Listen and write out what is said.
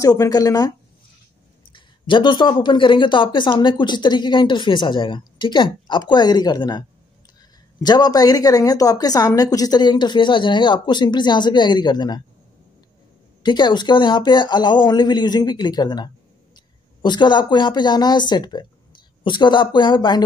से ओपन कर लेना है। जब दोस्तों आप ओपन करेंगे तो आपके सामने कुछ इस तरीके का इंटरफेस आ जाएगा, ठीक है। आपको एग्री कर देना है। जब आप एग्री करेंगे तो आपके सामने कुछ इस तरीके का इंटरफेस आ जाएगा, आपको सिंपली यहाँ से भी एग्री कर देना है, ठीक है। उसके बाद यहाँ पे allow only will using भी क्लिक कर देना है। उसके बाद आपको यहाँ पे जाना है सेट पे। उसके बाद आपको यहाँ पे बाइंड।